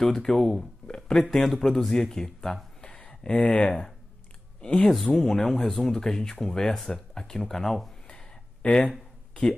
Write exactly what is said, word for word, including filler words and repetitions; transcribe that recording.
Que eu pretendo produzir aqui, tá? É, em resumo, né, um resumo do que a gente conversa aqui no canal é que